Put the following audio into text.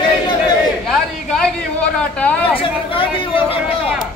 ಯಾರಿಗಾಗಿ ಹೋರಾಟ?